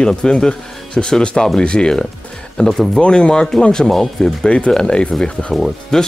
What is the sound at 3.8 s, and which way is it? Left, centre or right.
Speech, centre.